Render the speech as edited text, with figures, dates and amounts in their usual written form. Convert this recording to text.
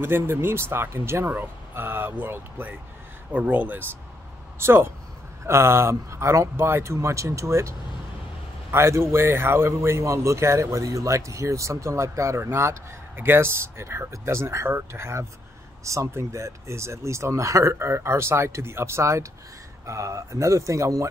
Within the meme stock in general world play or role is. So I don't buy too much into it. Either way, however way you want to look at it, whether you like to hear something like that or not, I guess it doesn't hurt to have something that is at least on our side to the upside. Another thing I want